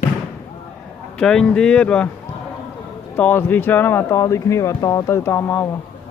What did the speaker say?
ចេញទៀតបាទតស្វីច្រើនណាស់បាទតដូចគ្នាបាទតទៅតមកបាទ។